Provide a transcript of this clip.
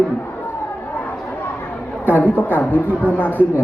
การที่ต้องการพื้นที่เพิ่มมากขึ้นเนี่ย